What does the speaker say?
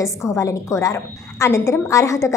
చేసుకోవాలని కోరారు. అనంతరం అర్హత